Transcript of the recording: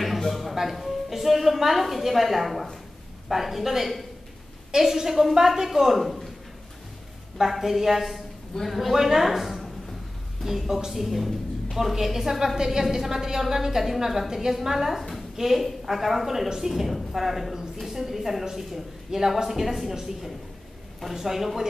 Vale, eso es lo malo que lleva el agua. Vale, y entonces, eso se combate con bacterias buenas y oxígeno. Porque esas bacterias, esa materia orgánica tiene unas bacterias malas que acaban con el oxígeno. Para reproducirse utilizan el oxígeno y el agua se queda sin oxígeno. Por eso ahí no puede.